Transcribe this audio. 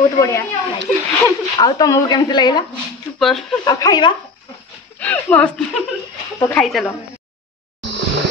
ବହୁତ ବଢ଼ିଆ। ଆଉ ତମକୁ କେମିତି ଲାଗିଲା? ସୁପର। ଆଉ ଖାଇବା? ମସ୍ତ। ତ ଖାଇଚାଲ।